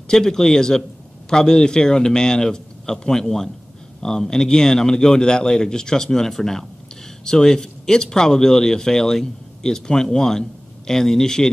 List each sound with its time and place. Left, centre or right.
0.1 s speech: centre